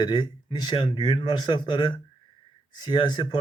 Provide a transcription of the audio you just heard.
Nişan, düğün masrafları, siyasi.